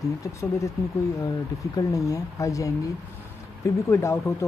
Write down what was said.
हैं। Tricks of इतनी कोई डिफ़िकल्ट नहीं है, आ जाएंगी। फिर भी कोई डाउट हो तो।